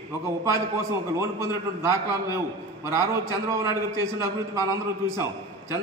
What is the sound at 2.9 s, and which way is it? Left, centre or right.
A man's voice, centre.